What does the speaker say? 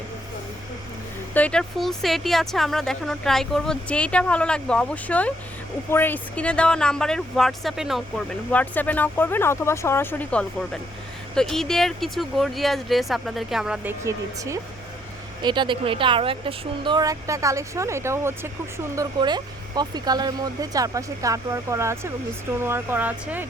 তো এটার ফুল সেটই আছে, আমরা দেখানোর ট্রাই করব। যেইটা ভালো লাগবে অবশ্যই উপরের স্ক্রিনে দেওয়া নাম্বারের হোয়াটসঅ্যাপে নক করবেন, হোয়াটসঅ্যাপে নক করবেন অথবা সরাসরি কল করবেন। তো ঈদের কিছু গর্জিয়াস ড্রেস আপনাদেরকে আমরা দেখিয়ে দিচ্ছি। এটা দেখুন, এটা আরও একটা সুন্দর একটা কালেকশন। এটাও হচ্ছে খুব সুন্দর করে কফি কালারের মধ্যে চারপাশে কাট ওয়ার্ক করা আছে এবং স্টোন ওয়ার্ক করা আছে।